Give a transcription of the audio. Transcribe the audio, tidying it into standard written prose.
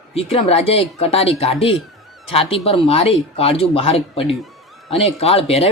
વિક્રમ રાજાએ કટારી કાઢી છાતી પર મારી કાળજું બહાર પડ્યું અને કાળ ભૈરવે.